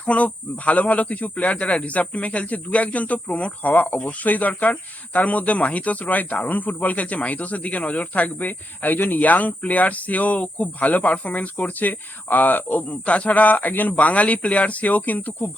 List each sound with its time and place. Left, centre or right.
0.0 s speech: left